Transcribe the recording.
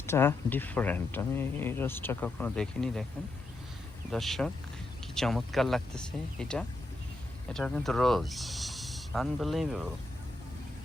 এটা ডিফারেন্ট, আমি এই রোজটা কখনো দেখিনি। দেখেন দর্শক, কি চমৎকার লাগতেছে এটা। এটা কিন্তু রোজ, আনবিলিভেবল।